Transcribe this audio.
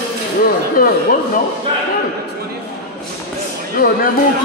Good, good. Work, no. Work. Good, now move.